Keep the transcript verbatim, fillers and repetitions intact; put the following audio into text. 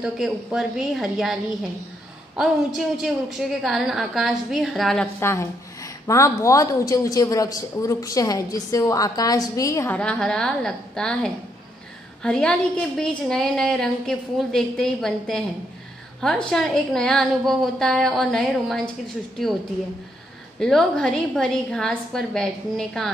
के ऊपर भी हरियाली है और ऊंचे ऊंचे वृक्षों के कारण आकाश भी हरा लगता है। वहाँ बहुत ऊंचे ऊंचे वृक्ष वृक्ष है, जिससे वो आकाश भी हरा हरा लगता है। हरियाली के बीच नए नए रंग के फूल देखते ही बनते हैं। हर क्षण एक नया अनुभव होता है और नए रोमांच की सृष्टि होती है। लोग हरी भरी घास पर बैठने का।